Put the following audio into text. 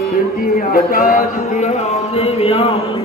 जटाजूटां देव्यां।